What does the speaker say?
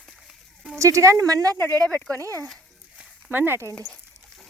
చిట్టుగాన్ని మన్నాటినాడు ఏడే పెట్టుకొని మన్నాటేయండి.